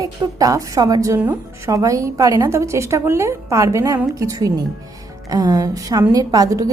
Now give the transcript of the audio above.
একটু টাফ সবার জন্য, সবাই পারে না, তবে চেষ্টা করলে পারবে না এমন কিছুই নেই। সামনের পা দুটোকে।